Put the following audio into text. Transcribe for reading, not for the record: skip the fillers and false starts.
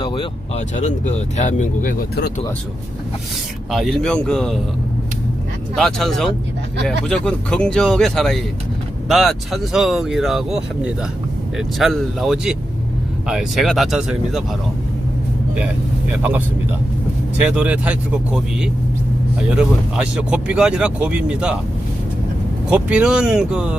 하고요. 저는 그 대한민국의 그 트로트 가수, 일명 그 나찬성, 예, 무조건 긍정의 사나이 나찬성이라고 합니다. 예, 잘 나오지? 제가 나찬성입니다, 바로. 예, 반갑습니다. 제 노래 타이틀곡 고비. 여러분 아시죠? 고비가 아니라 고비입니다. 고비는 그